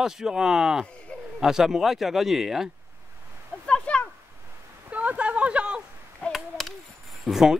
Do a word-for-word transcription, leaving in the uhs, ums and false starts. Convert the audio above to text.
Sur un, un samouraï qui a gagné, hein. Comment ça, vengeance? Ven-